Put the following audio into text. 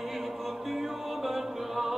Und Jubelklang.